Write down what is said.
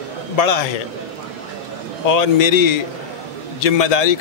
बड़ा है और मेरी जिम्मेदारी।